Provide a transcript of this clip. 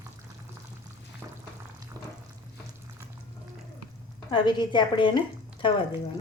આવી રીતે આપણે એને થવા દેવાનું.